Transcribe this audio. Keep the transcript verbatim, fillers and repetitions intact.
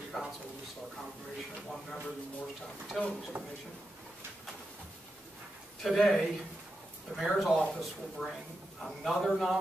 Council, this is our confirmation of one member of the Morristown Utilities Commission. Today, the mayor's office will bring another nomination.